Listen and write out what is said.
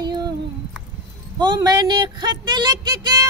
हो मैंने खत लिख के।